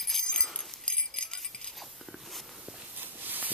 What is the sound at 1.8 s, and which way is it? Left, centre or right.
Biting, centre.